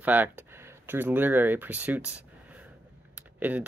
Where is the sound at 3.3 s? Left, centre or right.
Right.